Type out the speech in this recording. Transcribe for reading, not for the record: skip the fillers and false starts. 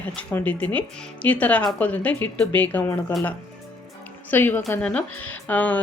ಹಚ್ಕೊಂಡಿದ್ದೀನಿ. ಈ ಥರ ಹಾಕೋದ್ರಿಂದ ಹಿಟ್ಟು ಬೇಗ ಒಣಗಲ್ಲ. ಸೊ ಇವಾಗ ನಾನು